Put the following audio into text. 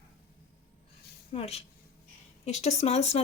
ನೋಡಿ, ಎಷ್ಟು small small.